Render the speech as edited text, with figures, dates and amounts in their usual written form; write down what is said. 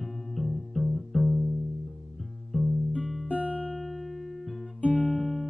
(no speech)